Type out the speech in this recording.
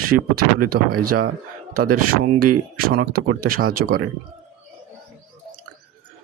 প্রতিফলিত হয়, যা তাদের সঙ্গী শনাক্ত করতে সাহায্য করে।